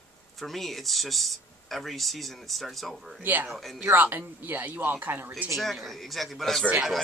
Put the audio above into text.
For me, it's just every season it starts over. And, Yeah, you know, and you're all, and yeah, you all kind of retain Exactly. But That's very cool.